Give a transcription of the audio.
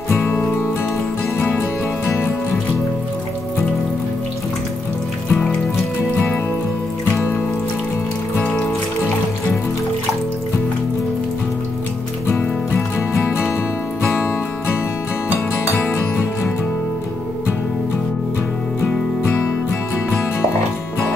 (no speech)